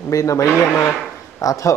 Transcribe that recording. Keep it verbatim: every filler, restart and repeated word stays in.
Bên là mấy anh em à, thợ.